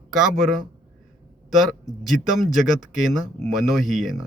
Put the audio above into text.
का बरं? तर जितम जगत केन मनोहि येन.